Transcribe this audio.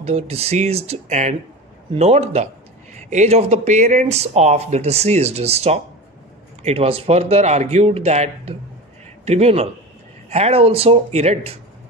The deceased and not the age of the parents of the deceased. Stop. It was further argued that the tribunal had also erred.